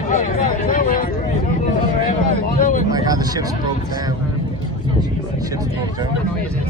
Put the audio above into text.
Oh my God, the ship's broke down. Ship's broke down.